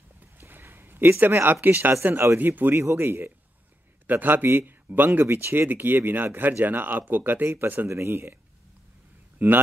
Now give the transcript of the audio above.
इस समय आपकी शासन अवधि पूरी हो गई है, तथापि बंग विच्छेद किए बिना घर जाना आपको कतई पसंद नहीं है।